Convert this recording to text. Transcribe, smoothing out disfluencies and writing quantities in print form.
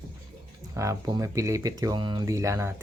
Pumipilipit yung dila natin.